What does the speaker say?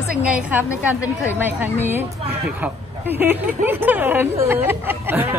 รู้สึกไงครับในการเป็นเขยใหม่ครั้งนี้ ครับ เขิน